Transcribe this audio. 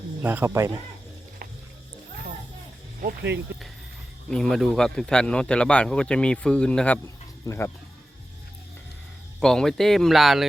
น่าเข้าไปไหม โอ้เพลง นี่มาดูครับทุกท่านเนาะแต่ละบ้านเขาก็จะมีฟืนนะครับ กองไว้เต็มลานเลย